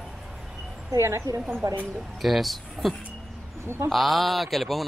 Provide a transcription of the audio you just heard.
Fabiana quiere un comparendo. ¿Qué es? Ah, que le pongo una.